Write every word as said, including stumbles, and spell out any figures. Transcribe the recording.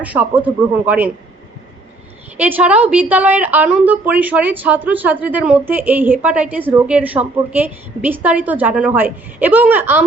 শপথ গ্রহণ করেন। এছাড়াও বিদ্যালয়ের আনন্দ পরিসরে ছাত্রছাত্রীদের মধ্যে এই হেপাটাইটিস রোগের সম্পর্কে বিস্তারিত জানানো হয় এবং।